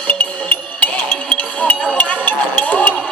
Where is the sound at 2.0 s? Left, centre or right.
Left.